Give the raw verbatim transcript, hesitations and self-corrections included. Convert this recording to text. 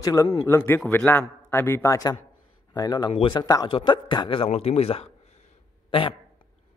Chiếc lưng lưng tiếng của Việt Nam i bê ba trăm. Đấy, nó là nguồn sáng tạo cho tất cả các dòng lưng tiếng bây giờ. Đẹp.